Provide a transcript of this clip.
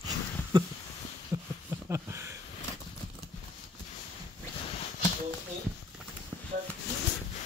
Okay.